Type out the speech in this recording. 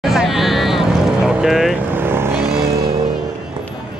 Okay.